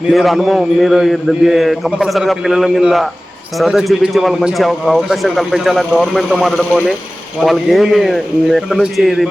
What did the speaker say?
మీరు అనుభవం, మీరు కంపల్సరిగా పిల్లల మీద శ్రద్ధ చూపించి వాళ్ళకి మంచి అవకాశం కల్పించాలా. గవర్నమెంట్తో మాట్లాడుకొని వాళ్ళకి ఏమి ఎక్కడి నుంచి ఇది.